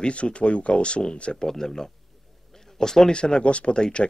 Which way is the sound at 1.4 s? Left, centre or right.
Centre.